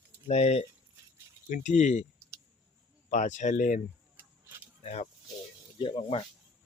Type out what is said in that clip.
ใน พื้นที่ ป่าชายเลน นะครับโอ้เยอะมากๆ